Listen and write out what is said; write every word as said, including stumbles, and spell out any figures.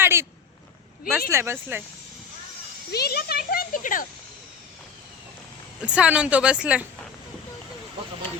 गाडीत बसलाय बसलाय. वीरला पाठवा ना तिकडं. सानून तो बसलाय.